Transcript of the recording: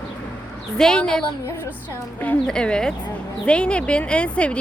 Zeynep Alamıyoruz şu anda. Evet. Zeynep'in en sevdiği